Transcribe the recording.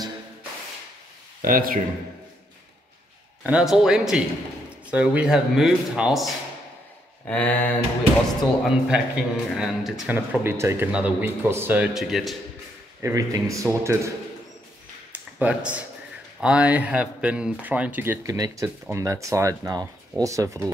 Bathroom. And now it's all empty. So we have moved house and we are still unpacking, and it's going to probably take another week or so to get everything sorted. But I have been trying to get connected on that side now also for the